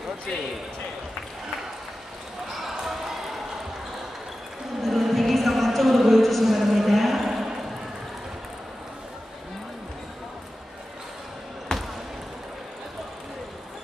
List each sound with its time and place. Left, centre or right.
2.5 s basketball bounce: centre
4.8 s a sound: centre
11.7 s basketball bounce: centre